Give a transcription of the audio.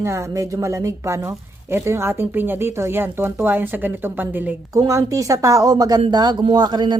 Nga medyo malamig pa, no? Ito yung ating pinya dito. Yan, tuwan-tuwa yan sa ganitong pandilig. Kung ang sa tao maganda, gumawa ka rin ng